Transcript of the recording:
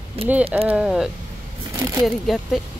Les piquets rigattés.